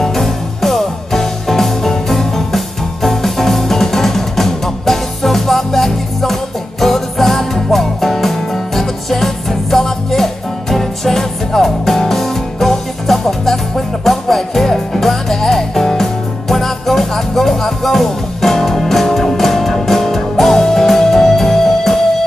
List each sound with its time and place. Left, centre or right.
0.0 s music: centre